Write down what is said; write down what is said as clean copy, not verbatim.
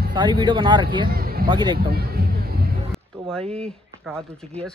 सारी वीडियो बना रखी है, बाकी देखता हूँ। तो भाई रात हो चुकी है।